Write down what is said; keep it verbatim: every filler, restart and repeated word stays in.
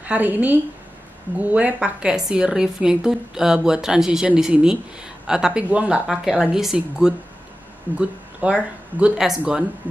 Hari ini gue pakai si Riffnya itu uh, buat transition di sini, uh, tapi gue nggak pakai lagi si Good Good or Good as Gone.